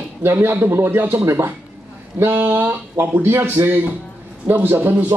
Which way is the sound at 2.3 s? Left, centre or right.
Right.